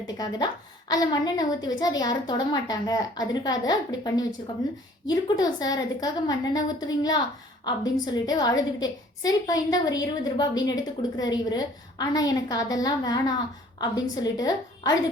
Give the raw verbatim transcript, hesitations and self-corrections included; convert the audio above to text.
அதுக்காக தான் அதில் மண்ணெண்ணெய் ஊற்றி வச்சு அதை யாரும் தொட மாட்டாங்க, அதுக்காக தான் இப்படி பண்ணி வச்சுருக்கோம் அப்படின்னு. இருக்கட்டும் சார், அதுக்காக மண்ணெண்ணெய் ஊற்றுவீங்களா அப்படின்னு சொல்லிட்டு அழுதுகிட்டே, சரிப்பா இந்த ஒரு இருபது ரூபாய் அப்படின்னு எடுத்து கொடுக்குறாரு இவர். ஆனால் எனக்கு அதெல்லாம் வேணாம் அப்படின்னு சொல்லிட்டு அழுது.